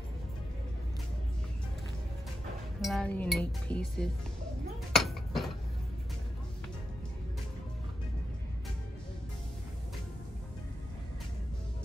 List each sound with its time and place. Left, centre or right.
2.8 s speech: centre
4.9 s dishes: centre